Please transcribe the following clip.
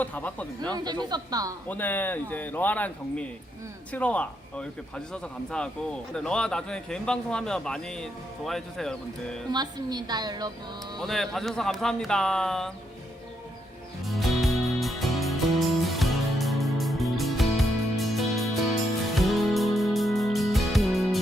다 봤거든요. 그래서 재밌었다. 오늘 이제 러아랑 경미, 칠러아 이렇게 봐주셔서 감사하고, 근데 러아 나중에 개인 방송하면 많이 좋아해 주세요, 여러분들. 고맙습니다, 여러분. 오늘 봐주셔서 감사합니다.